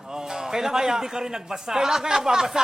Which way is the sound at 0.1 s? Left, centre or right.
Centre.